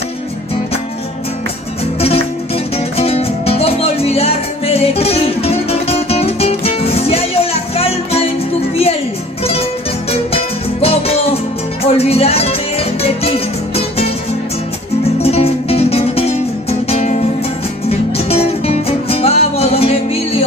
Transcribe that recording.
¿Cómo olvidarme de ti? Si hallo la calma en tu piel, ¿cómo olvidarme de ti? Vamos, don Emilio.